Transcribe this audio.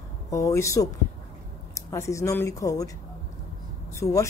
or a soap as it's normally called, to wash.